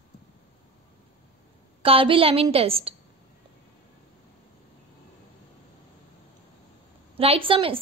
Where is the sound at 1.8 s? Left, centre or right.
Centre.